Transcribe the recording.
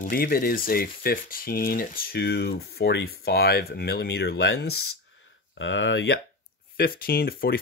Believe it is a 15 to 45 millimeter lens. Yeah, 15 to 45.